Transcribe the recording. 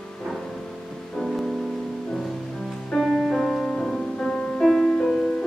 (no speech)